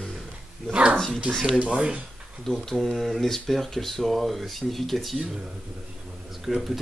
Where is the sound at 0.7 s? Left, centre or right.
Right.